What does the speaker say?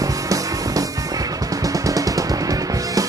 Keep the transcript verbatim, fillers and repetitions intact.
(no speech)